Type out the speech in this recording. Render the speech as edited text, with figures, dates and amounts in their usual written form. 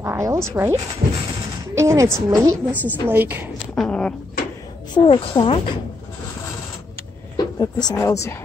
Aisles, right? And it's late. This is like 4 o'clock. But this aisle's